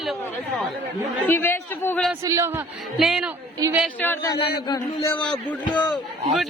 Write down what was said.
ఈ వేస్ట్ పువ్వుల సుల్లో నేను ఈ వేస్ట్ పడతాను. గుడ్లు లేవా గుడ్లు? గుడ్.